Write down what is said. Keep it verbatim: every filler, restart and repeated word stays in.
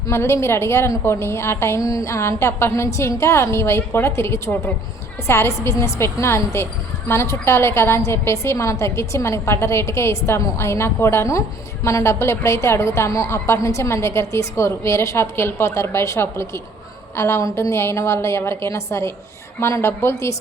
మళ్ళీ మీరు అడిగారనుకోండి, ఆ టైం అంటే అప్పటి నుంచి ఇంకా మీ వైపు కూడా తిరిగి చూడరు. శారీస్ బిజినెస్ పెట్టినా అంతే, మన చుట్టాలే కదా అని చెప్పేసి మనం తగ్గించి మనకి పడ్డ రేటుకే ఇస్తాము. అయినా కూడాను మనం డబ్బులు ఎప్పుడైతే అడుగుతామో అప్పటి నుంచే మన దగ్గర తీసుకోరు, వేరే షాప్కి వెళ్ళిపోతారు, బయట షాపులకి. అలా ఉంటుంది అయిన వాళ్ళు ఎవరికైనా సరే. మనం డబ్బులు తీసు.